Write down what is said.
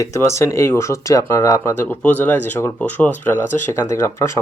দেখতে পাচ্ছেন এই ওষুধটি আপনারা আপনাদের উপজেলায় যে সকল পশু হসপিটাল আছে সেখান থেকে আপনারা।